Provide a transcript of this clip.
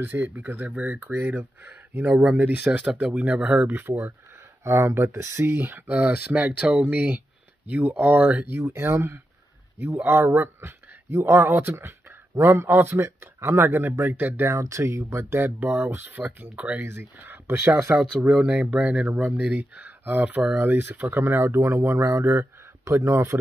Hit because they're very creative. You know, Rum Nitty said stuff that we never heard before. But the C, Smack told me, URUM, you are ultimate, Rum Ultimate. I'm not going to break that down to you, but that bar was fucking crazy. But shouts out to Real Name Brandon and Rum Nitty for at least for coming out doing a one rounder, putting on for